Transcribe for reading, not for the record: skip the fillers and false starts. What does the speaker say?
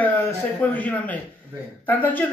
Sei qua vicino a me. Bene. Tanta gente.